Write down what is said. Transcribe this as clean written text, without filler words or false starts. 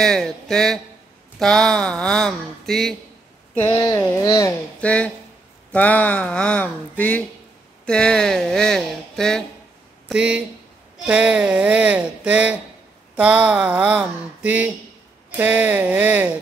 Te, tam, ti, te, te, tam, ti, te, te, ti, te, te, tam, ti, te.